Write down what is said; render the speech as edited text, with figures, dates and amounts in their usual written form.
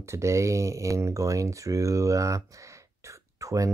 Today in going through